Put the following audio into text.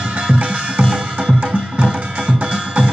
(no speech)